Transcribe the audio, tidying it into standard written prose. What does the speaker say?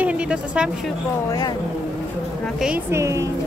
Dito sa Sham Shui Po. Ayan. Mga casing.